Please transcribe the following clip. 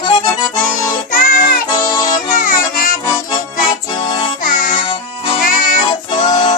Выходила на берег Катюшка, на.